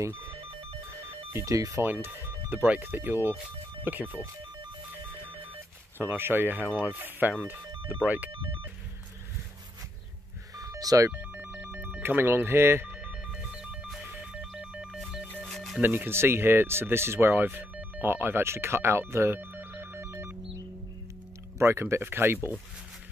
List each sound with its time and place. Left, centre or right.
1.0 s telephone bell ringing: right
1.8 s speech: right
5.9 s speech: right
8.3 s speech: right
10.6 s telephone dialing: right
11.1 s telephone bell ringing: right
13.3 s ringtone: centre
14.3 s telephone bell ringing: centre
15.4 s telephone bell ringing: centre
15.8 s speech: right
21.5 s speech: right